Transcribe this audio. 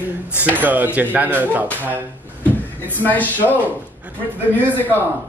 吃个简单的早餐。 It's my show. Put the music on.